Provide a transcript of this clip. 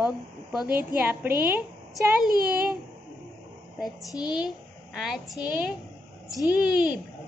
પગેથી આપણે ચાલીએ. પછી આ છે જીભ.